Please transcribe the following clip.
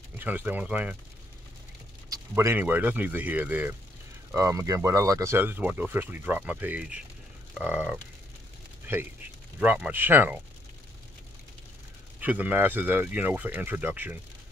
You understand what I'm saying? But anyway, that's neither here nor there. Again, but like I said, I just want to officially drop my page, drop my channel to the masses, you know, for introduction.